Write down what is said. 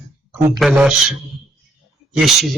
Kubbeler, yeşil.